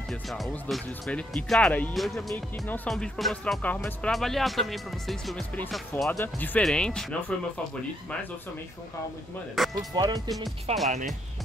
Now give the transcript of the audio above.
Dias, sei lá, 11, 12 dias com ele. E cara, e hoje é meio que não só um vídeo pra mostrar o carro, mas pra avaliar também pra vocês. Foi uma experiência foda, diferente. Não foi o meu favorito, mas oficialmente foi um carro muito maneiro. Por fora não tem muito o que falar, né?